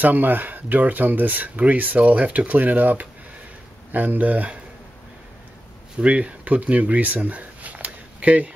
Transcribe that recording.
Some dirt on this grease, so I'll have to clean it up and re-put new grease in. Okay,